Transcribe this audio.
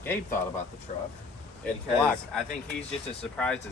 Gabe thought about the truck. Because It's black. I think he's just as surprised as